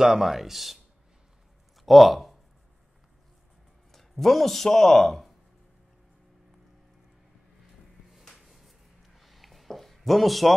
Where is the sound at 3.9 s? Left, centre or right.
Centre.